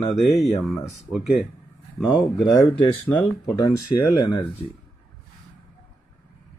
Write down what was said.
என்னது? MS. Okay, now gravitational potential energy.